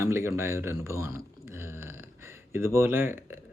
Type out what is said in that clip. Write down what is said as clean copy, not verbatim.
ഫാമിലിക്കുണ്ടായ ഒരു അനുഭവമാണ്. ഇതുപോലെ.